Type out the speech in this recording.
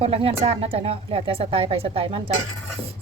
คนละเฮือนซานนะจ๊ะเนาะแล้วแต่สไตล์ไผสไตล์มันจ้ะ